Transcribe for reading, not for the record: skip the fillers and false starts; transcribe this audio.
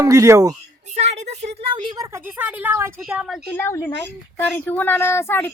गेली अहो. साडी दुसरीच लावली बरं का, जी साडी लावायची होती आम्हाला ती लावली नाही, कारण की उन्हानं साडी.